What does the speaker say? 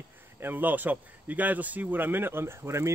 and low. So you guys will see what I mean.